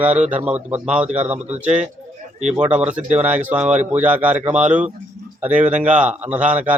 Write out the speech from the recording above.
గారు, ధర్మవతి పద్మావతి గారు దంపతులచే ఈ పూట వరసిద్ధి వినాయక స్వామి వారి పూజా కార్యక్రమాలు, అదేవిధంగా అన్నదాన.